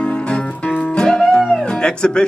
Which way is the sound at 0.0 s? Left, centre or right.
Left.